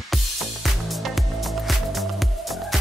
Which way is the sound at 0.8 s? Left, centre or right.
Centre.